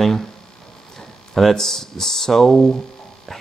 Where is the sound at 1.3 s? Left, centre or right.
Centre.